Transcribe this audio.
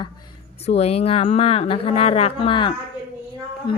สวยงามมากนะคะ น่ารักมาก เย็นนี้เนาะ